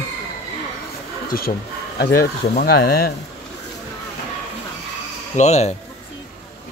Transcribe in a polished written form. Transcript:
Chỉ sum, à, chỉ sum mang cái này. Ló này.